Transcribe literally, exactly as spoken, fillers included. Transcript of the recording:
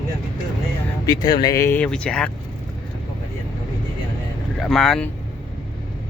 เรื่องพี่เติมเลยนะ ปิดเทอมเลยวิจัก ก็ไปเรียนเขามีที่เรียนอะไรนะ มัน